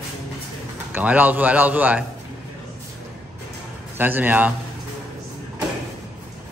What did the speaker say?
赶快绕出来，绕出来，30秒。